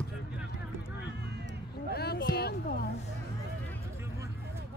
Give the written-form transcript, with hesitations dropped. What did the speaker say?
Handball.